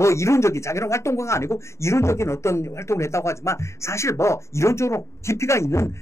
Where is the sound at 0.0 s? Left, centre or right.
Left.